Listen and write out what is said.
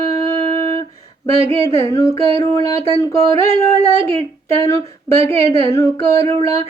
ಬಗೆದನು ಕರುಳ ತನ್ ಕೊರಳೊಳಗಿಟ್ಟನು, ಬಗೆದನು ಕರುಳ.